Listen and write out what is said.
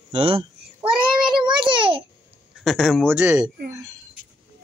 हाँ? और है मेरे मोजे। मोजे।